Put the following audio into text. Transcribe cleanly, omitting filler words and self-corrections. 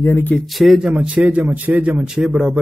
यानी कि 6 जमा 6 जमा 6 जमा 6 बराबर।